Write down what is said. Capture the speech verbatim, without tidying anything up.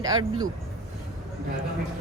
R blue.